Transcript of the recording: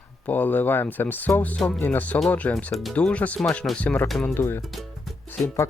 Поливаємо цим соусом і насолоджуємося. Дуже смачно, всім рекомендую. Всім пока.